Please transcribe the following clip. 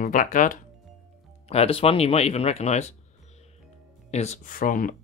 Blackguard. This one you might even recognise is from